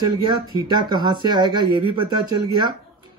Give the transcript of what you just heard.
चल गया, थीटा कहाँ से आएगा ये भी पता चल गया।